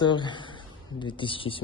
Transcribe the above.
2007.